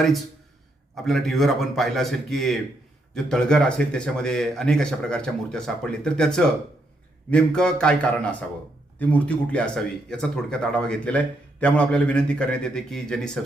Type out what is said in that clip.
आपल्याला टीव्हीवर आपण पाहिलं असेल की जो तळघर असेल त्याच्यामध्ये अनेक अशा प्रकारच्या मूर्त्या सापडल्या, तर त्याचं नेमकं काय कारण असावं, ती मूर्ती कुठली असावी याचा थोडक्यात आढावा घेतलेला आहे. त्यामुळे आपल्याला विनंती करण्यात येते की ज्यांनी